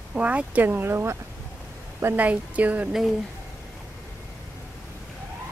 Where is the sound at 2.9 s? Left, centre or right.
Centre.